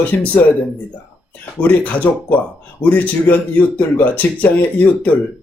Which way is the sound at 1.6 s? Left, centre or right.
Left.